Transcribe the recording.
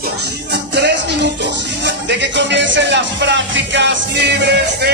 3 minutos de que comiencen las prácticas libres de.